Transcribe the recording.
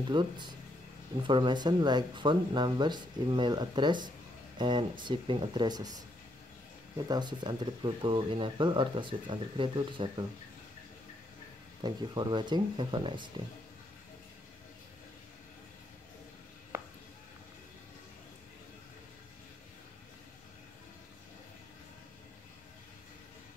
Includes information like phone numbers, email address, and shipping addresses. Okay, tap switch until blue to enable or tap switch until gray to disable. Thank you for watching. Have a nice day.